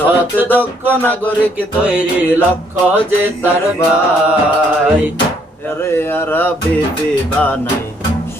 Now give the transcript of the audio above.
সৎ দক্ষ নাগরিক তৈরির লক্ষ্য যে তার ভাই। আরে আরা বিপি বানাই।